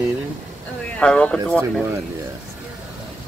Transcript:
Oh yeah. Hi, welcome to That's too much, yeah.